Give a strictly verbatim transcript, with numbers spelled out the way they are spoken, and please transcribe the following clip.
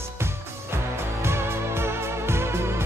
(no speech)